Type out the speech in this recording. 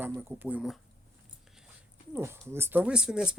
Ми купуємо. Ну, листовий свинець.